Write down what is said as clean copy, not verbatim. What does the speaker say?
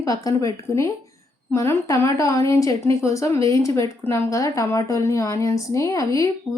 పక్కన పెట్టుకుని మనం టమాటో ఆనియన్ చట్నీ కోసం వేయించి పెట్టుకున్నాం కదా టమాటోల్ని, ఆనియన్స్ని, అవి.